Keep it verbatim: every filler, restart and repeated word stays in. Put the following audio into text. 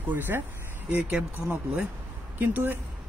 কৰিছে এই কেবখনক লৈ, কিন্তু।